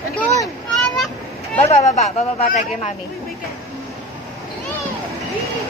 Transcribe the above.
Doon. Baba, baba. Bababa tayo kay Mami.